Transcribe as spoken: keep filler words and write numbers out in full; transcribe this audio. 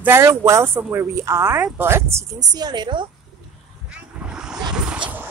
Very well from where we are, but you can see a little.